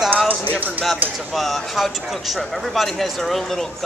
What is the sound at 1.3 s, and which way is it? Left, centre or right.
Speech, centre.